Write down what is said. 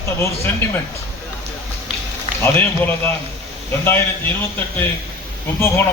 ஒரு சென்டிமெண்ட். அதே போலதான் 2028 கும்பகோணம்.